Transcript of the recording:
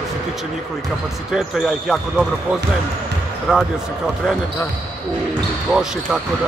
Što se tiče njihovih kapaciteta, ja ih jako dobro poznajem, radio sam kao trener u Goši, tako da.